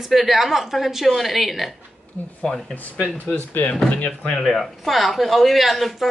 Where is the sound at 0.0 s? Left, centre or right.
Centre.